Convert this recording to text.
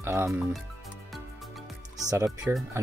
setup here.